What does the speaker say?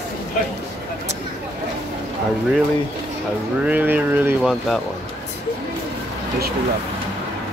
I really, really want that one. Wish me luck.